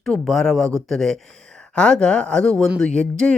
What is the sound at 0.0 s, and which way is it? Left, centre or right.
Speech, centre.